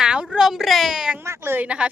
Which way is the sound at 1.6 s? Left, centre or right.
Centre.